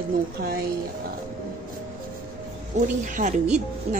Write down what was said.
No kay Uri Haruid nga.